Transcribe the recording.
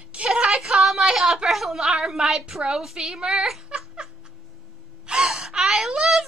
Can I call my upper arm my pro femur? I love